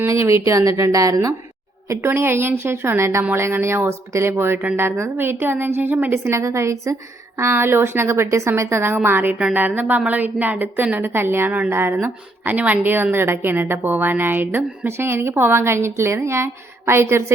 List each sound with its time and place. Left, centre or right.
0.0 s a woman's voice: right
2.0 s a woman's voice: right
6.1 s speech: right
7.3 s a woman's voice: right
9.0 s speech: right
9.4 s a woman's voice: right
10.9 s speech: right
12.5 s a woman's voice: right